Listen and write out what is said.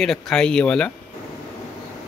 रखा है ये वाला।